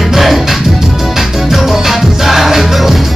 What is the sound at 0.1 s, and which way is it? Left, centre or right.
Music, centre.